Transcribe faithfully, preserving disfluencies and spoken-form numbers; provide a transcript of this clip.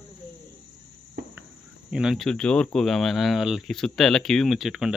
ಇನ್ನೊಂಚೂರು ಜೋರು ಕೂಗಮ್ಮ, ನಾನು ಅಲ್ಲಿ ಸುತ್ತ ಎಲ್ಲ ಕಿವಿ ಮುಚ್ಚಿಟ್ಕೊಂಡು.